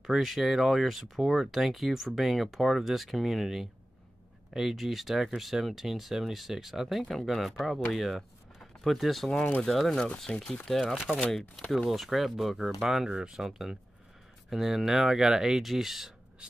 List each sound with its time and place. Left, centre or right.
0.0 s speech: centre
9.3 s speech: centre
9.7 s speech: centre
10.7 s speech: centre